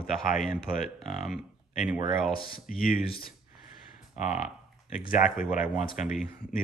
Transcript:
With a high input anywhere else used. Exactly what I want is going to be.